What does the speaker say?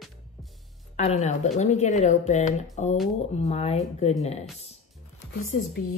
I don't know, but let me get it open. Oh my goodness. This is beautiful.